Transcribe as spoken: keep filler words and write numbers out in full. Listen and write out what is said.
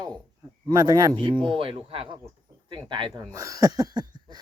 มาแต่งานหิน ตีโปไว้ลูกค้าเขาก็เจ๊งตายเท่านั้นว่ะ